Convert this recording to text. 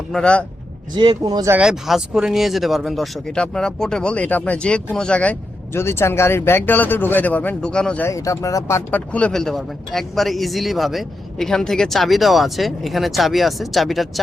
আপনারা যে কোনো জায়গায় ভাঁজ করে নিয়ে যেতে পারবেন দর্শক। এটা আপনারা পোর্টেবল, এটা আপনারা যে কোনো জায়গায় যদি চান গাড়ির ব্যাগ ডালাতে ঢুকাইতে পারবেন, ঢুকানো যায়। এটা আপনারা পাট পাট খুলে ফেলতে পারবেন একবারে ইজিলি ভাবে। এখান থেকে চাবি দেওয়া আছে, এখানে চাবি আছে, চাবিটার।